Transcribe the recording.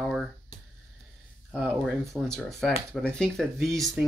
Power or influence or effect. But I think that these things